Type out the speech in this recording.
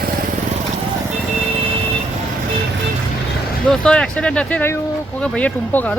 દોસ્તો, એક્સિડન્ટ નથી થયું. કોઈ ભાઈએ ટૂંપો ખાધો.